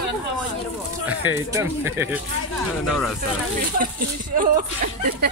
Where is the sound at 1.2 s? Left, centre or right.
Centre.